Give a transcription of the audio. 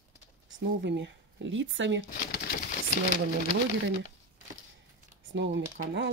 С новыми лицами, с новыми блогерами, с новыми каналами.